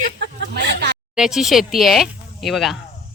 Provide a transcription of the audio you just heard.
त्याची शेती आहे ही बघा.